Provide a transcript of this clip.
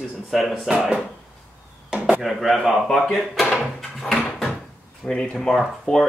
And set them aside. We're gonna grab our bucket. We need to mark 4